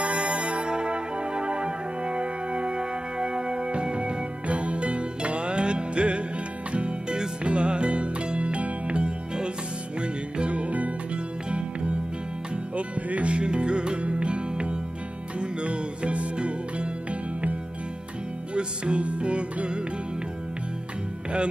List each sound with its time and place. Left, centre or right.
0.0 s music: right
12.7 s music: right